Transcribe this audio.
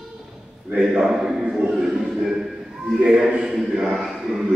Wij danken u voor de liefde die gij ons toedraagt in.